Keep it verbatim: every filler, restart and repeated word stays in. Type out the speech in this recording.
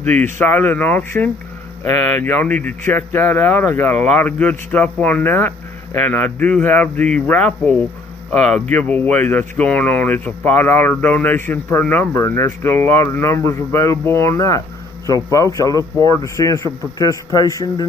The silent auction, and y'all need to check that out. I got a lot of good stuff on that, and I do have the raffle uh, giveaway that's going on. It's a five dollar donation per number, and there's still a lot of numbers available on that. So, folks, I look forward to seeing some participation.